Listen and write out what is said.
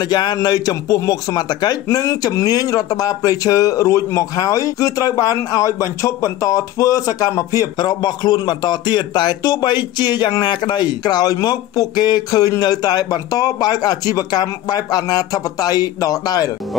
យានៅចំពោះមុខសមត្ថកិច្ចនិងជំនាញរដ្ឋបាលព្រៃឈើរួចមកហើយ គឺត្រូវបានឲ្យបញ្ឈប់បន្តធ្វើសកម្មភាពរបស់ខ្លួនបន្តទៀត។ តែទោះបីជាយ៉ាងណាក្តី ក្រោយមកពួកគេឃើញនៅតែបន្តបើកអាជីវកម្មបែបអនាធិបតេយ្យដដែល។